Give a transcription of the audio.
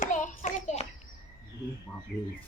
বাপরে।